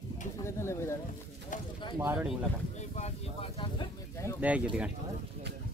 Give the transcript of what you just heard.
मारवाड़ी मुलाकात। देख।